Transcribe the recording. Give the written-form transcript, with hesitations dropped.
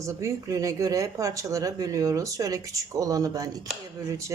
Büyüklüğüne göre parçalara bölüyoruz. Şöyle küçük olanı ben ikiye böleceğim.